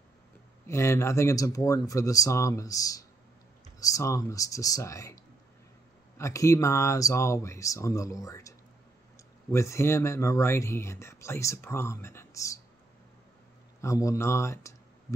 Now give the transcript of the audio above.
And I think it's important for the psalmist to say, I keep my eyes always on the Lord. With him at my right hand, that place of prominence, I will not